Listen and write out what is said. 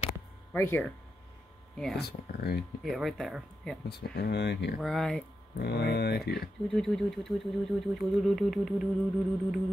Right here. Yeah. This one right here. Yeah, right there. Yeah. This one right here. Right. Right here.